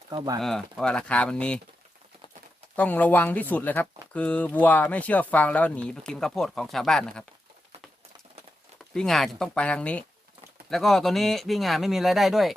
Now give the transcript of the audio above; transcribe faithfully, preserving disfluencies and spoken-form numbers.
เก้าบาท เออเพราะว่าราคามันมี ต้องระวังที่สุดเลยครับ คือวัวไม่เชื่อฟังแล้วหนีไปกินข้าวโพดของชาวบ้านนะครับ พี่งาจะต้องไปทางนี้ แล้วก็ตอนนี้พี่งาไม่มีรายได้ด้วย